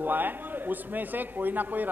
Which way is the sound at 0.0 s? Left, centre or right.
Right.